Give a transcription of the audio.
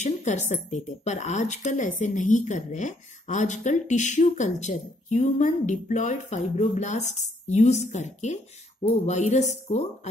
कर सकते थे, पर आजकल ऐसे नहीं कर रहे हैं। आजकल tissue culture human diploid fibroblasts use करके वो वायरस को